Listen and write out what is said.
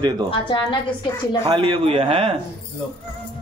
दे दो। अचानक इसके चिलक खा लिए हुए हैं।